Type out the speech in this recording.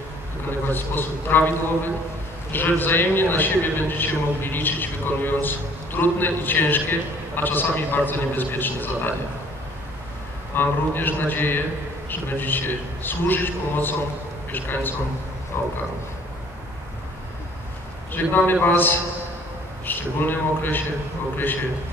Wykonywać w sposób prawidłowy, że wzajemnie na siebie będziecie mogli liczyć, wykonując trudne i ciężkie, a czasami bardzo niebezpieczne zadania. Mam również nadzieję, że będziecie służyć pomocą mieszkańcom Bałkanów. Żegnamy Was w szczególnym okresie, w okresie